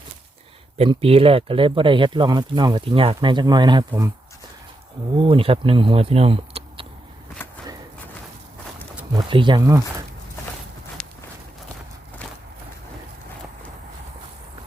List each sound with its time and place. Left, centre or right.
0.8 s speech: right
5.1 s speech: right
9.1 s speech: centre
11.0 s walk: centre